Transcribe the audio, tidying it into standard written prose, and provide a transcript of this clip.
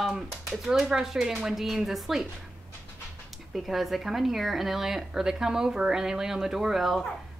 It's really frustrating when Dean's asleep because they come in here and they lay, or they come over and they lay on the doorbell.